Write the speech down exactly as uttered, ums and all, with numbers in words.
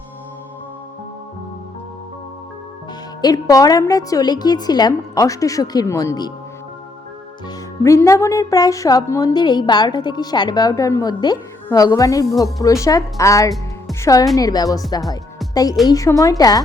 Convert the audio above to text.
এরপর আমরা চলে গিয়েছিলাম অষ্টসখীর মন্দির। বৃন্দাবনের প্রায় সব মন্দিরেই বারোটা থেকে সাড়ে বারোটার মধ্যে ভগবানের ভোগ প্রসাদ আর শয়নের ব্যবস্থা হয়, তাই এই সময়টা।